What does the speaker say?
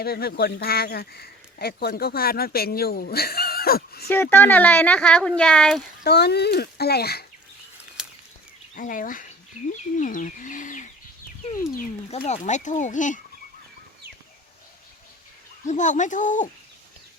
เป็นคนพากอะไอ้คนก็พามาเป็นอยู่ ชื่อต้นอะไรนะคะ คุณยาย ต้นอะไรอะอะไรวะก็บอกไม่ถูกไงบอกไม่ถูก